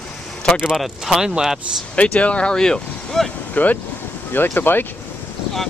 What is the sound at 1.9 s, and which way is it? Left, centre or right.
Speech, left.